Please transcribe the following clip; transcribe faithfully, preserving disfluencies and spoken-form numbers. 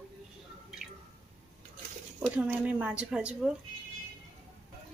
প্রথমে আমি মাছ ভাজবো।